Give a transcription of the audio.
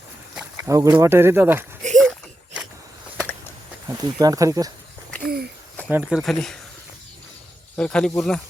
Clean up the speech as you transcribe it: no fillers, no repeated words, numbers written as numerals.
अवघड वाटाय रे दादा. हा, तू पॅन्ट खाली कर, पॅन्ट कर खाली, कर खाली पूर्ण.